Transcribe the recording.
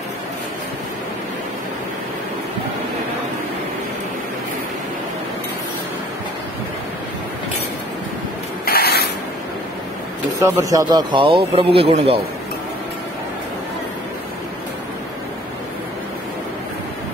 मिस्सा प्रसादा खाओ, प्रभु के गुण गाओ।